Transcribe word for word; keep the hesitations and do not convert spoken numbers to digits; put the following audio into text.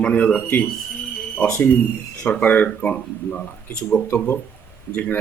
সম্মানীয় ব্যক্তি অসীম সরকারের কিছু বক্তব্য, যেখানে।